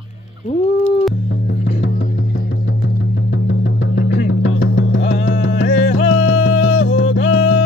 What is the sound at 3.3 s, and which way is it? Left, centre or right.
Music, left.